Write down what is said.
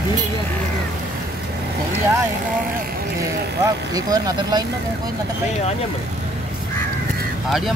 සෙයියා ඒක මම මේ ඔයා ඒ කොහෙද නතරලා ඉන්නවද? කොහෙද නතරලා ඉන්නේ? ආනියම්බල. ආඩියම්.